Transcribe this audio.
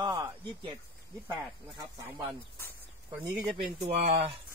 ก็27 28นะครับ3วัน ตัวนี้ก็จะเป็นตัว